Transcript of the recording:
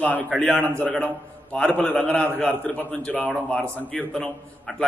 స్వామి కళ్యాణం జరగడం, పారుపల్లి రంగనాథ గారు తిరుపతి నుంచి రావడం, వారి సంకీర్తనం, అట్లా.